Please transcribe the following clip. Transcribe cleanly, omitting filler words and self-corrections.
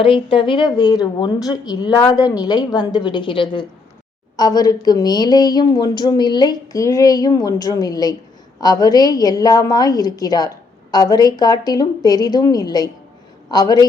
அவரைத் தவிர வேறு ஒன்று இல்லாத நிலை வந்துவிடுகிறது. அவருக்கு மேலேயும் ஒன்றும் இல்லை, கீழேயும் ஒன்றும் இல்லை. அவரே எல்லாமாயிருக்கிறார். அவரைக் காட்டிலும் பெரிதும் இல்லை. அவரைக்.